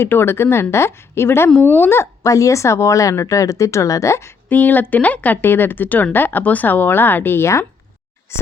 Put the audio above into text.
ഇട്ട് കൊടുക്കുന്നുണ്ട്. ഇവിടെ 3 വലിയ സവോളയാണ് കേട്ടോ എടുത്തിട്ടുള്ളത്. നീളത്തിന് കട്ട് ചെയ്തെടുത്തിട്ടുണ്ട്. അപ്പോൾ സവോള ആഡ് ചെയ്യാം.